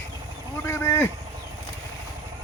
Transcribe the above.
ওরে রে।